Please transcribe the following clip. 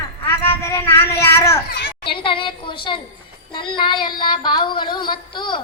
ಹಾಗಾದರೆ ನಾನು ಯಾರು? ಎಂಟನೇ ಕ್ವಶನ್, ನನ್ನ ಎಲ್ಲ ಬಾವುಗಳು ಮತ್ತು.